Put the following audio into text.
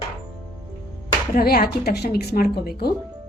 ರವೆ ಹಾಕಿದ ತಕ್ಷಣ ಮಿಕ್ಸ್ ಮಾಡ್ಕೋಬೇಕು.